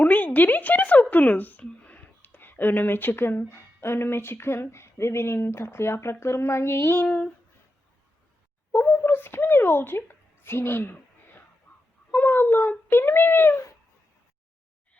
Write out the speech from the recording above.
Onu geri içeri soktunuz. Önüme çıkın, önüme çıkın ve benim tatlı yapraklarımdan yiyin. Baba, burası kimin evi olacak? Senin. Aman Allah'ım, benim evim.